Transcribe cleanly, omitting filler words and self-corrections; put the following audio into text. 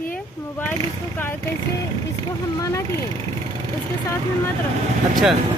ये मोबाइल इसको कैसे, इसको हम मना किए उसके साथ में मत रहो। अच्छा।